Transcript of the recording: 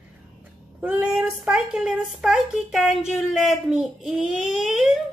Little Spiky, little Spiky, can you let me in?